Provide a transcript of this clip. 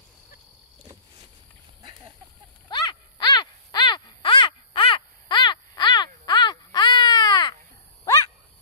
Ah! Ah! Ah! Ah! Ah! Ah! Ah! Ah!